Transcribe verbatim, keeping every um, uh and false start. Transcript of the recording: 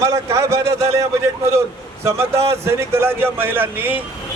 मला काय फायदा झाला या बजेटमधून? समता सैनिक दलाच्या महिलांनी.